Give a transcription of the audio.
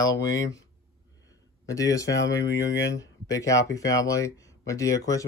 Halloween, Madea's Family Reunion, Big Happy Family, Madea Christmas.